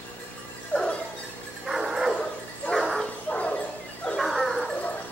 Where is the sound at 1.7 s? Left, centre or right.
Centre.